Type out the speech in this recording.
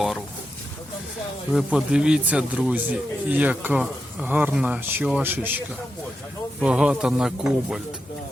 Ви подивіться, друзі, яка гарна чашечка, багата на кобальт.